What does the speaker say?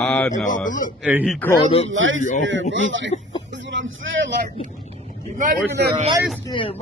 Nah. And he caught up to me. Bro. Like, that's what I'm saying. Like, you're not even that light skinned, bro.